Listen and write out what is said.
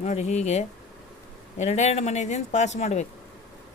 ನೋಡಿ, ಹೀಗೆ ಎರಡೆರಡು ಮನೆಯಿಂದ ಪಾಸ್ ಮಾಡಬೇಕು.